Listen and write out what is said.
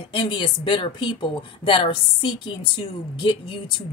Envious, bitter people that are seeking to get you to